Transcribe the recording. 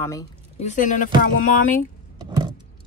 Mommy. You sitting in the front with mommy?